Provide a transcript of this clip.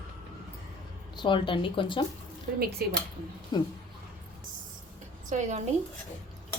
Salt అండి కొంచెం. ఇప్పుడు మిక్సీ పట్టుకుందాం. సో ఇదండి.